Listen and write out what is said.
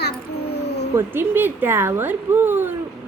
कोथिंबीर त्यावर भूर.